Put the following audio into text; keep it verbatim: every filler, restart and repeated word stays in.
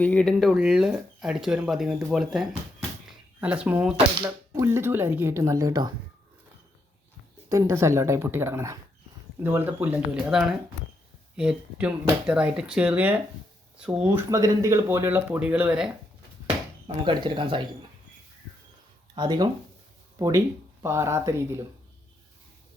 വീടിന്റെ ഉള്ളിൽ അടിച്ചു വരുമ്പോൾ അധികം ഇതുപോലത്തെ നല്ല സ്മൂത്തായിട്ടുള്ള പുല്ല് ചൂലായിരിക്കും ഏറ്റവും നല്ലത് കേട്ടോ. ഇതിന്റെ സെല്ലോട്ടായി പൊട്ടി കിടക്കണത് ഇതുപോലത്തെ പുല്ലൻ ചൂല്, അതാണ് ഏറ്റവും ബെറ്ററായിട്ട് ചെറിയ സൂക്ഷ്മഗ്രന്ഥികൾ പോലെയുള്ള പൊടികൾ വരെ നമുക്ക് അടിച്ചെടുക്കാൻ സാധിക്കും, അധികം പൊടി പാറാത്ത രീതിയിലും.